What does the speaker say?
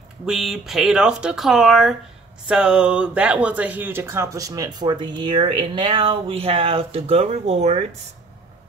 We paid off the car. So that was a huge accomplishment for the year. And now we have the Go Rewards.